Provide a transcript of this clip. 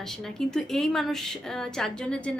আসে না। কিন্তু এই মানুষ চারজনের যে